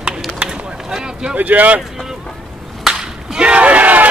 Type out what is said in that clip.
Hey, JR. Yeah!